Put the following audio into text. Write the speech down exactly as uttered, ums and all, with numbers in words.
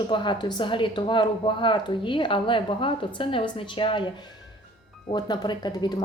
Багато, і взагалі товару багато є, але багато це не означає. От, наприклад, від